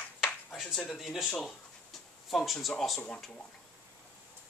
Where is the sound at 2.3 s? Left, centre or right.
Centre.